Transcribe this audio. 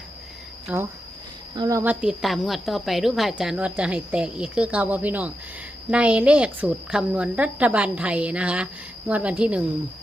เอาเรามาติดตามงวดต่อไปดูพระอาจารย์ว่าจะให้แตกอีกคือเก่าบ่พี่น้อง ในเลขสูตรคำนวณรัฐบาลไทยนะคะ งวดวันที่1